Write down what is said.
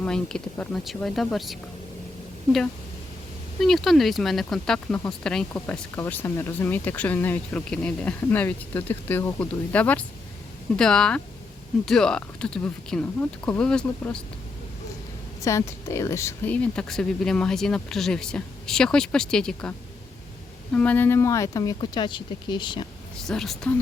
Маленький тепер ночувай, да, Барсик? Да. Ну, ніхто не візьме неконтактного старенького песика, ви ж самі розумієте, якщо він навіть в руки не йде, навіть до тих, хто його годує. Да, Барс? Да. Да. Хто тебе викинув? Ну, тако вивезли просто. В центр та й лишили. І він так собі біля магазина прижився. Ще хоч паштетика. У мене немає, там є котячий такий ще. Зараз стану.